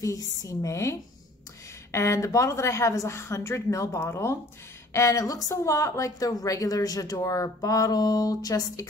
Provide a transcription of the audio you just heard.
Infinissime. And the bottle that I have is a 100 ml bottle. And it looks a lot like the regular J'adore bottle, just